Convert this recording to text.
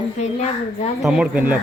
పెళ్ళి అప్పుడు. తమ్ముడు పెళ్ళి.